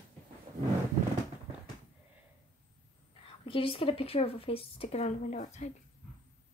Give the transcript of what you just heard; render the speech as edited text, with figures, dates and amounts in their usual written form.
We could just get a picture of her face and stick it on the window outside.